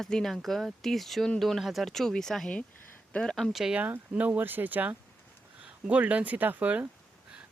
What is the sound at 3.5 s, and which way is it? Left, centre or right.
Speech, centre.